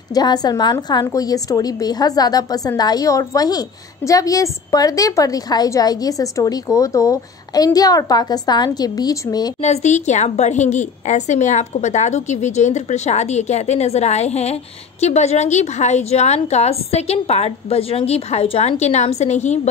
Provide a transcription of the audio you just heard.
जहां सलमान खान को ये स्टोरी बेहद ज़्यादा पसंद आई और वहीं जब ये इस पर्दे पर दिखाई जाएगी इस स्टोरी को तो इंडिया और पाकिस्तान के बीच में नज़दीकियां बढ़ेंगी। ऐसे में आपको बता दूं कि विजयेंद्र प्रसाद ये कहते नजर आए हैं कि बजरंगी भाईजान का सेकंड पार्ट बजरंगी भाईजान के नाम से नहीं।